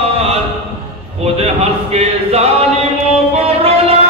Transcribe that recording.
खुद हंस के जालिमों को रुला।